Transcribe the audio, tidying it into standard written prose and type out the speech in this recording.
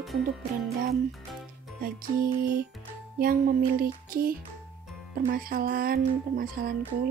Untuk berendam bagi yang memiliki permasalahan-permasalahan kulit.